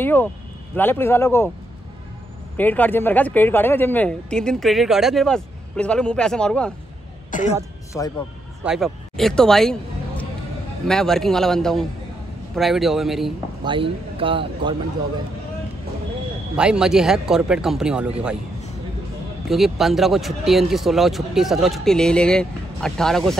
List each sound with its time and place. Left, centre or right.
0.0 s speech: centre
2.5 s speech: centre
7.2 s throat clearing: left
8.0 s speech: centre
13.7 s a man's voice: centre
16.5 s speech: centre
19.4 s speech: centre